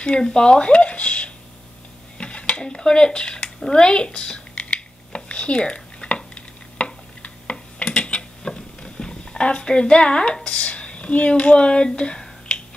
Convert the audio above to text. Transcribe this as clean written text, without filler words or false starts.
Your ball hitch and put it right here. After that, you would